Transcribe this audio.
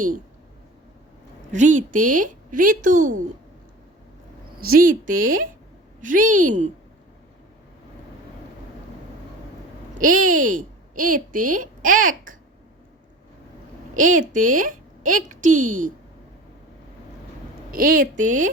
ঋতে ঋতু, ঋতে ঋণ। এ, এতে এক, এতে একটি, এতে।